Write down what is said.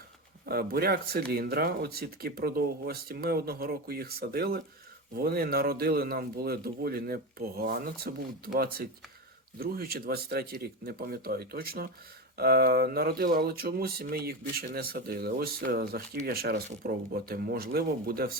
Буряк циліндра, оці такі продовгувасті. Ми одного року їх садили. Вони народили нам були доволі непогано. Це був 22 чи 23 рік, не пам'ятаю точно. Народили, але чомусь ми їх більше не садили. Ось захотів я ще раз попробувати. Можливо, буде все.